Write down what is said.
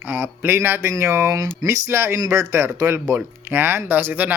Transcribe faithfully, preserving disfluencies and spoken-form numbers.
Uh, play natin yung Misla Inverter twelve volt. Yan, tapos ito na.